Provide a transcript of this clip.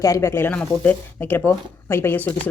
Carry பேக்ல எல்லாம் நம்ம போட்டு வைக்கிறப்போ பை பையை சுருட்டி.